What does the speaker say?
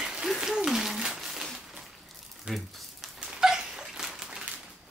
You playing? Ribs.